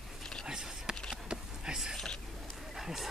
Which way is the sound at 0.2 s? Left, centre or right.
Centre.